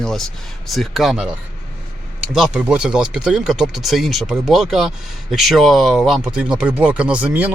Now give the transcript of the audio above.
В цих камерах. Да, в приборці далась підтримка, тобто це інша приборка. Якщо вам потрібна приборка на заміну,